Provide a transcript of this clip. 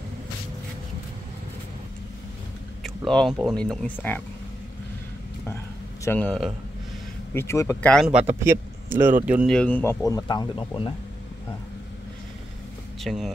ជប់ល្អបងប្អូននេះនុកនេះស្អាតបាទអញ្ចឹងវាជួយបង្កើនសុវត្ថិភាពលើរថយន្តយើងបងប្អូនមកតង់ទៀតបងប្អូនណាបាទអញ្ចឹង។